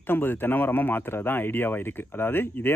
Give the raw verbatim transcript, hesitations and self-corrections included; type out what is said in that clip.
நூற்றம்பது தென்னை மரமாக மாற்றுறது தான் ஐடியாவாக இருக்குது. அதாவது இதே.